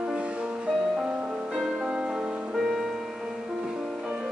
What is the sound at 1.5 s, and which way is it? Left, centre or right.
Music, centre.